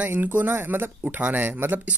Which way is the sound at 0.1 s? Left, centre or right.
Right.